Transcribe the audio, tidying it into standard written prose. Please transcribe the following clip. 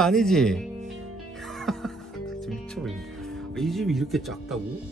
아니지? 진짜 미쳐버리네. 이 집이 이렇게 작다고?